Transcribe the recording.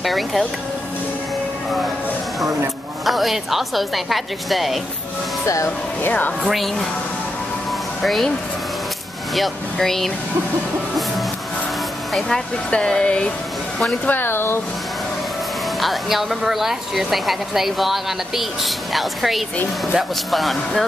Bourbon Coke. Oh, and it's also St. Patrick's Day. So, yeah. Green. Green? Yep, green. St. Patrick's Day, 2012. Y'all remember last year's St. Patrick's Day vlog on the beach? That was crazy. That was fun. That